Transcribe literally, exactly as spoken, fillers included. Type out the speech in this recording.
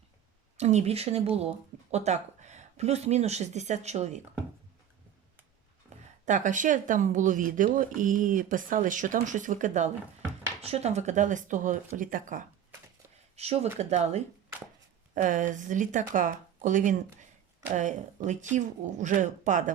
Ні, більше не було. Отак, плюс-мінус шістдесят чоловік. Так, а ще там було відео, і писали, що там щось викидали. Що там викидали з того літака? Що викидали е, з літака, коли він е, летів, вже падав?